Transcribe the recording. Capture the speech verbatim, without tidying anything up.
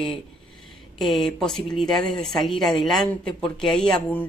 Eh, posibilidades de salir adelante, porque ahí abunda.